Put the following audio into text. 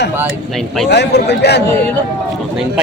9.5. Kaya 4-5 yan. Oh, 9.5.